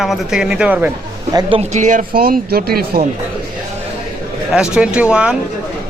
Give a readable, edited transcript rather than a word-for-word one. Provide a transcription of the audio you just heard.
আমাদের থেকে নিতে পারবেন। একদম ক্লিয়ার ফোন, জটিল ফোন। S21।